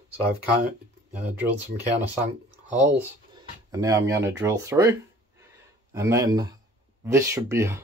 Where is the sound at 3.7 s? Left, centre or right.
Centre.